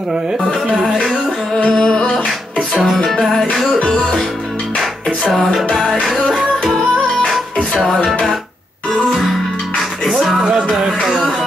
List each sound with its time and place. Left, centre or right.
0.7 s music: centre
1.7 s music: centre
3.5 s music: centre
5.3 s music: centre
10.4 s music: centre